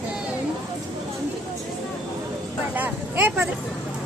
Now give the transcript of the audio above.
ఏ 10.